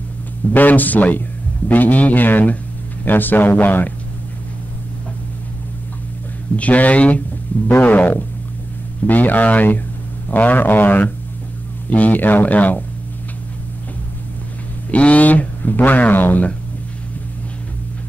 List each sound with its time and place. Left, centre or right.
0.5 s speech: left
6.5 s speech: left
14.9 s speech: left